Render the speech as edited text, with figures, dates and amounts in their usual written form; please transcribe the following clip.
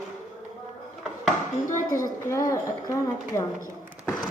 Ну, давайте же откроем от пленки.